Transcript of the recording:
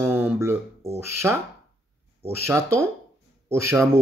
Au chat, au chaton, au chameau.